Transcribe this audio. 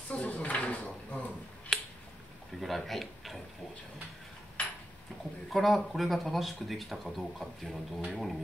そうそうそうそうそう。うん。これぐらい。はい。ここからこれが正しくできたかどうかっていうのはどのように見